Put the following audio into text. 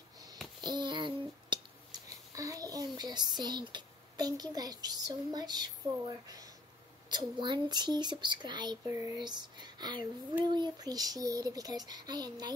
And I am just saying thank you guys so much for 20 subscribers. I really appreciate it because I had